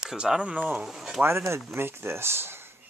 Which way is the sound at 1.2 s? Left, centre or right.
Right.